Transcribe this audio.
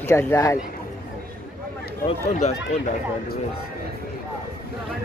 Ngiyadlala. Awuqonda siqonda bantu bese.